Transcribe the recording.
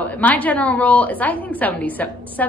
My general rule is I think 70%